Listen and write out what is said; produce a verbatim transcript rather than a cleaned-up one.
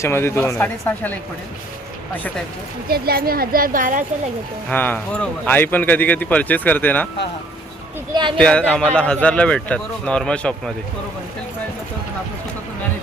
त्याच्यामध्ये दोन आहे. साडेसहाशेला एक पडेल अशा टाईपचं. ह्याच्यातले आम्ही हजार बाराशेला घेतो. हा. बरोबर. आई पण कधी कधी परचेस करते ना. हा हा तिथले आम्ही ते हजार आम्हाला हजारला भेटतात बरोबर. नॉर्मल शॉपमध्ये. बरोबर. रिटेल प्राईसला तर पण आपलं स्वतःचं मॅनेज.